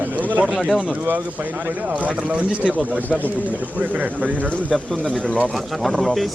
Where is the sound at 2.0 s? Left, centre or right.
Right.